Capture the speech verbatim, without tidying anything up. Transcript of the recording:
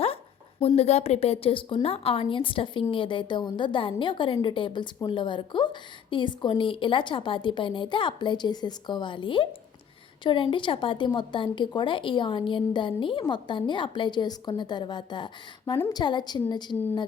ముందుగా ప్రిపేర్ చేసుకున్న onion stuffing ఏదైతే ఉందో దాన్ని ఒక రెండు టేబుల్ స్పూన్ల వరకు తీసుకొని ఇలా చపాతీ పైన అయితే అప్లై చేసేసుకోవాలి. చూడండి, చపాతీ మొత్తానికి కూడా ఈ ఆనియన్ దాన్ని మొత్తాన్ని అప్లై చేసుకున్న తర్వాత మనం చాలా చిన్న చిన్న.